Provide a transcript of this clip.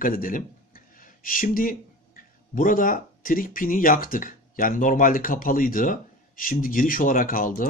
Dikkat edelim. Şimdi burada trig pini yaktık. Yani normalde kapalıydı. Şimdi giriş olarak aldı.